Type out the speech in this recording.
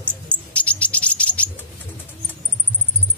(no speech)